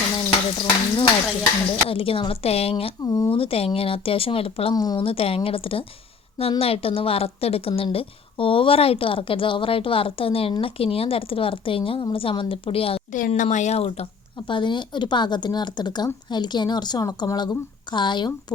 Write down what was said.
എണ്ണയിലിട്ട് ഒന്ന് വഴറ്റിയിട്ടുണ്ട്. അതിലേക്ക് നമ്മൾ തേങ്ങ 3 തേങ്ങയാണ്, അത്യാവശ്യം വലുപ്പമുള്ള 3 തേങ്ങ എടുത്തിട്ട് നന്നായിട്ടൊന്ന് വറുത്തെടുക്കുന്നുണ്ട്. ഓവറായിട്ട് വറുക്കരുത്. ഓവറായിട്ട് വറുത്തതിന് എണ്ണ കിനിയാൻ തരത്തിൽ വറുത്ത് കഴിഞ്ഞാൽ നമ്മൾ ചമ്മന്തിപ്പൊടി ഒരു എണ്ണമയമാവും കേട്ടോ. അപ്പോൾ അതിന് ഒരു പാകത്തിന് വറുത്തെടുക്കാം. അതിലേക്ക് ഞാൻ കുറച്ച് ഉണക്കമുളകും കായും.